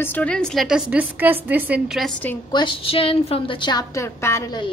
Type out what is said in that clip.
Students, let us discuss this interesting question from the chapter Parallel.